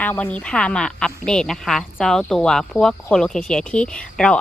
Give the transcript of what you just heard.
วันนี้พามาอัปเดตนะคะ เจ้าตัวพวกโคโลเคเชียที่เรา